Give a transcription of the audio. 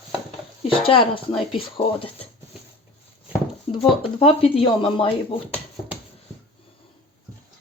І ще раз най підходить. Два підйоми має бути.